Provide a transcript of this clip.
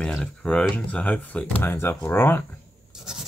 Amount of corrosion, so hopefully it cleans up alright.